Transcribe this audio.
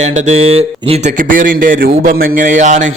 ഇനി തക്ബീറിന്റെ രൂപം എങ്ങനെയാണ്?